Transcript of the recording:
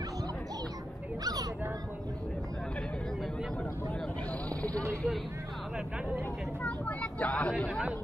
Ya.